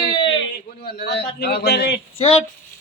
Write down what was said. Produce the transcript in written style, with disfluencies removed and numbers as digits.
शेठ.